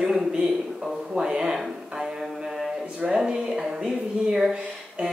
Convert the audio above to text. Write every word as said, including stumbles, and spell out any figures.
Human being, of who I am. I am uh, Israeli, I live here.